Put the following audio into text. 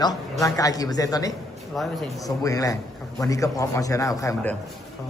เนาะร่างกายกี่เปอร์เซ็นต์ตอนนี้ 100% สมบูรณ์แข็งแรง วันนี้ก็พร้อมเอาชนะกับใครเหมือนเดิม